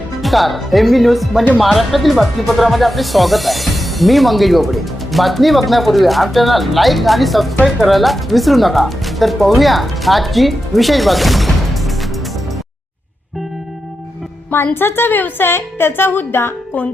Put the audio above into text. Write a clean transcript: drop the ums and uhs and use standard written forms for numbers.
नमस्कार, MB news म्हणजे महाराष्ट्रातील बातमीपत्रामध्ये आपले स्वागत आहे. मी मंगेश बोबडे. बातमी बघण्यापूर्वी आमच्या लाईक आणि सबस्क्राईब करायला विसरू नका. तर पाहूया आजची विशेष बातमी. माणसाचा व्यवसाय, त्याचा हुद्दा.